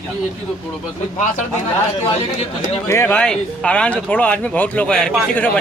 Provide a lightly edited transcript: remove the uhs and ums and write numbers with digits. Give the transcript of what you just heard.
एक ही तो फोड़ो बस। कुछ भाषण देना चाहते हो? लास्ट वाले के लिए कुछ नहीं। ए भाई आराम से फोड़ो, आदमी बहुत लोग है यार, किसी को।